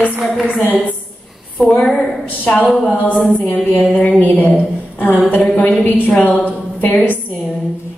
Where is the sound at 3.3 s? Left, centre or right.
Left.